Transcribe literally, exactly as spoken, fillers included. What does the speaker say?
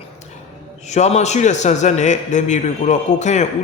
ရွာမှာရှိတဲ့ဆန်စက်နဲ့လယ်မြေတွေကိုတော့ကိုခန့်ရဲ့ဦး